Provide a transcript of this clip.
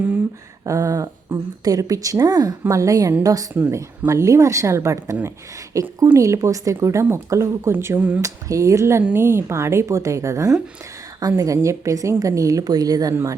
తెరిపించినా మళ్ళీ ఎండ వస్తుంది, మళ్ళీ వర్షాలు పడుతున్నాయి. ఎక్కువ నీళ్ళు పోస్తే కూడా మొక్కలు కొంచెం ఏర్లన్నీ పాడైపోతాయి కదా, అందుకని చెప్పేసి ఇంకా నీళ్ళు పోయలేదన్నమాట.